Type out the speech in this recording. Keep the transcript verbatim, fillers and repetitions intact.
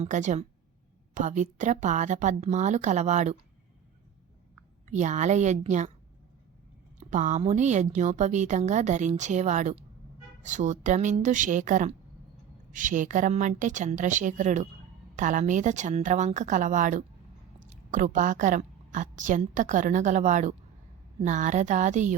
పంకజం పవిత్ర పాదపద్మాలు కలవాడు. వ్యాలయజ్ఞ పాముని యజ్ఞోపవీతంగా ధరించేవాడు. సూత్రమిందు శేఖరం శేఖరం అంటే చంద్రశేఖరుడు, తల మీద చంద్రవంక కలవాడు. కృపాకరం అత్యంత కరుణగలవాడు. నారదాది.